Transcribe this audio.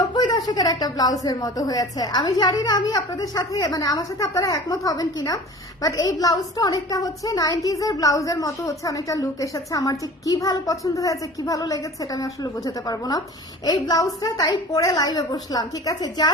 90 দশকের একটা ব্লাউজের মতো হয়েছে। আমি জানি না আমি আপনাদের সাথে, মানে আমার সাথে আপনারা একমত হবেন কিনা, বাট এই ব্লাউজটা অনেকটা হচ্ছে 90s এর ব্লাউজের মতো হচ্ছে, অনেকটা লুক এসেছে। আমার যে কি ভালো পছন্দ হয়েছে, কি ভালো লেগেছে, এটা আমি আসলে বোঝাতে পারবো না। এই ব্লাউজটা তাই পরে লাইভে বসলাম, ঠিক আছে? যা।